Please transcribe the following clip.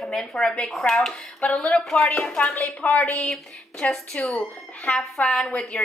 Recommend for a big crowd, but a little party, a family party, just to have fun with your